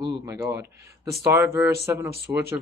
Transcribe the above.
Oh my God. The Star reverse, Seven of Swords.